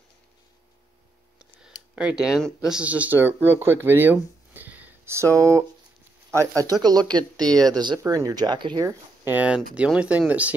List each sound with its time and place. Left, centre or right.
1.4 s a sound: centre
2.7 s speech: centre
5.0 s speech: right
7.5 s speech: right
8.1 s speech: right
9.2 s speech: right